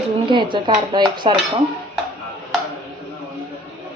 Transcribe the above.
भाजून घ्यायचं कारलं एकसारखं.